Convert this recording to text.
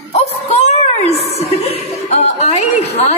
Of course! I